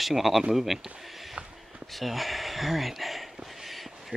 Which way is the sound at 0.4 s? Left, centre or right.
Centre.